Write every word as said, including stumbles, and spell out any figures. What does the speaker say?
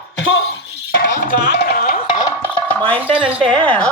కాదా? మా ఇంటేనంటే.